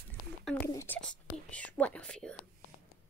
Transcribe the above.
I'm gonna test each one of you.